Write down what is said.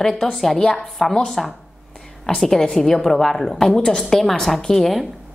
Reto se haría famosa, así que decidió probarlo. Hay muchos temas aquí, ¿eh?